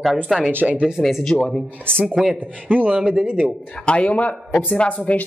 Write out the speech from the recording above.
Justamente a interferência de ordem 50. E o lambda ele deu. Aí é uma observação que a gente